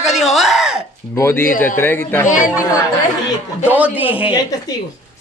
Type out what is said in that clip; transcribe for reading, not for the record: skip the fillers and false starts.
Que dijo, ¡eh! Vos dijiste tres, quitaste. Dos dije. Y hay testigos.